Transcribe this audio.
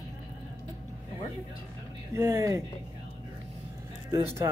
It worked. Yay! This time.